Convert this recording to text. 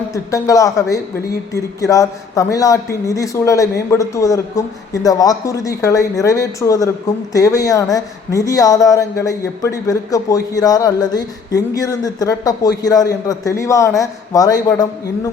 திட்டங்களாகவே வெளியிட்டிருக்கிறார். தமிழ்நாட்டின் நிதி சூழலை மேம்படுத்துவதற்கும் இந்த வாக்குறுதிகளை நிறைவேற்றுவதற்கும் தேவையான நிதி ஆதாரங்களை எப்படி பெருக்கப் போகிறார் அல்லது எங்கிருந்து திரட்டப் போகிறார் என்ற தெளிவான வரைபடம் இன்னும்.